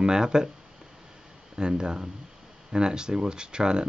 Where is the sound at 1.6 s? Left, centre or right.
Right.